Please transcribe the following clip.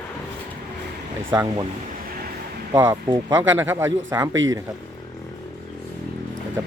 ไอ้ซางมน ก็ปลูกพร้อมกันนะครับ อายุ 3 ปีนะครับ ก็จะ